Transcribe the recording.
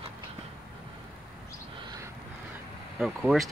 Of course,